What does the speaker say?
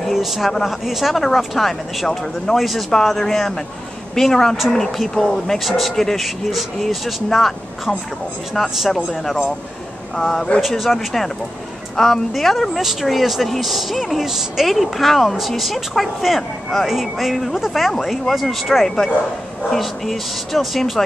He's having a rough time in the shelter. The noises bother him, and being around too many people makes him skittish. He's just not comfortable. He's not settled in at all, which is understandable. The other mystery is that he's 80 pounds. He seems quite thin. He was with a family. He wasn't a stray, but he still seems like